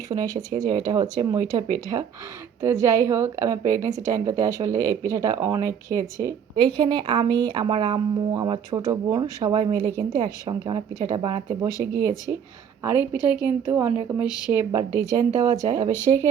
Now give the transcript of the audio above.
শুনে এসেছি যে এটা হচ্ছে মুইঠা পিঠা। তো যাই হোক, আমি প্রেগনেন্সি টাইমটাতে আসলে এই পিঠাটা অনেক খেয়েছি। এইখানে আমি, আমার আম্মু, আমার ছোট বোন সবাই মিলে কিন্তু একসঙ্গে আমরা পিঠাটা বানাতে বসে গিয়েছি। আর এই পিঠার কিন্তু অনেক রকমের শেপ বা ডিজাইন দেওয়া যায়, তবে সেক্ষেত্রে।